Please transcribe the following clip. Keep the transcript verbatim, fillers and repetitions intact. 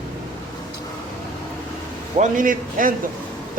one minute and.